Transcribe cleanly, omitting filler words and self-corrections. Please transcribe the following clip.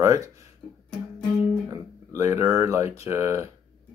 Right? And later, like.